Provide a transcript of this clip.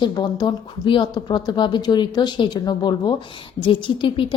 বন্ধন খুবই ওতপ্রোতভাবে জড়িত। সেই জন্য বলবো যে চিতই পিঠা।